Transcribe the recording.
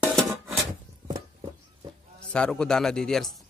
सारों को दाना दे दिया।